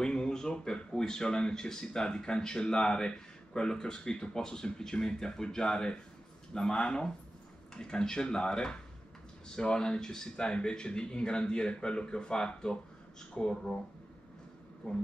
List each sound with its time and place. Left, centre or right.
0.0 s a sound: centre
0.7 s speech: centre
14.8 s speech: left